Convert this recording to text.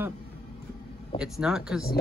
It's not because, you